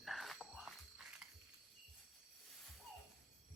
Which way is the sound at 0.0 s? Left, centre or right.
Centre.